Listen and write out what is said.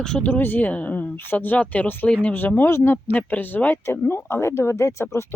Так що, друзі, саджати рослини вже можна, не переживайте, ну, але доведеться просто.